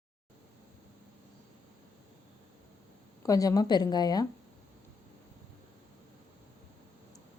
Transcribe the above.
கொஞ்சமாக பெருங்காயம்.